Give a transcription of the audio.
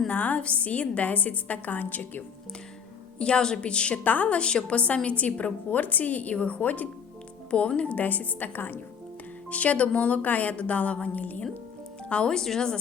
На всі 10 стаканчиків. Я вже підсчитала, що по самій цій пропорції і виходять повних 10 стаканів. Ще до молока я додала ванілін, а ось вже за